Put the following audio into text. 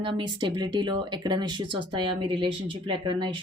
మీ స్టెబిలిటీలో ఎక్కడైనా ఇష్యూస్ వస్తాయా? మీ రిలేషన్షిప్లో ఎక్కడైనా ఇష్యూస్?